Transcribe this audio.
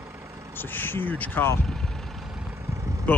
It's a huge car. But